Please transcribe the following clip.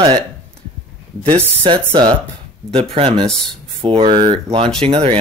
But this sets up the premise for launching other